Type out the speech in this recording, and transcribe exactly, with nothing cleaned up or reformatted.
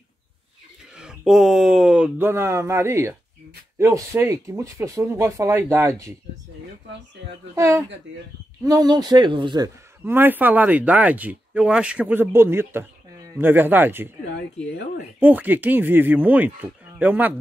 Ô, Dona Maria, eu sei que muitas pessoas não gostam de falar a idade. Eu sei, eu falo certo, eu É. brincadeira. Não, não sei você. Mas falar a idade, eu acho que é coisa bonita. É. Não é verdade? Claro que é, ué. Porque quem vive muito é uma